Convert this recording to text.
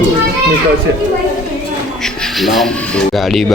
નીકળશે. ગાડી.